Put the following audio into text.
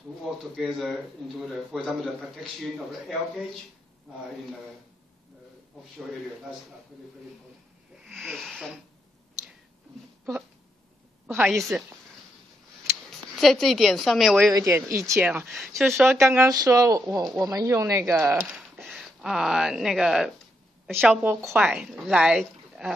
To work together into the, for example, the protection of the algae in the offshore area. That's very, very important. Yes, some. 不好意思，在这一点上面我有一点意见啊，就是说刚刚说我们用那个消波块来。